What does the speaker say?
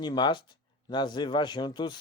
Maszt nazywa się tu.